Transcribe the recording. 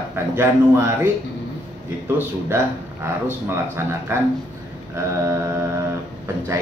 Januari itu sudah harus melaksanakan pencairan.